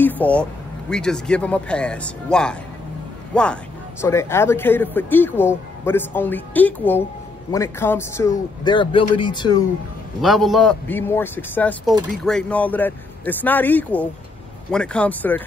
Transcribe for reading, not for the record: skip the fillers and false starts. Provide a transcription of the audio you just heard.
Default, we just give them a pass. Why? Why? So they advocated for equal, but it's only equal when it comes to their ability to level up, be more successful, be great and all of that. It's not equal when it comes to the